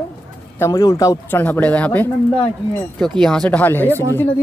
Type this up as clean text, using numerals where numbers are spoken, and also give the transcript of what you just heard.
तब मुझे उल्टा चढ़ना पड़ेगा यहाँ पे, क्योंकि यहाँ से ढाल है इसलिए।